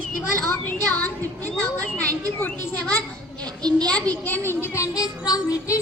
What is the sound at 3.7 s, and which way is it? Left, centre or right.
Speech, centre.